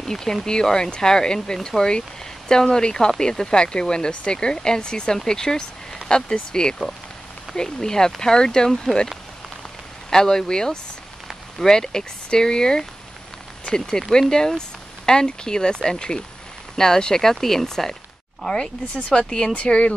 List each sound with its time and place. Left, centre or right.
0.0 s speech: centre
10.0 s speech: centre